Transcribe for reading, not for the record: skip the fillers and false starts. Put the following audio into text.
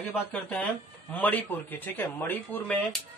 आगे बात करते हैं मणिपुर की, ठीक है। मणिपुर में